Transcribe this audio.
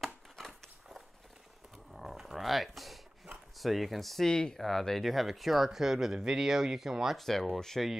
All right. So you can see they do have a QR code with a video you can watch that will show you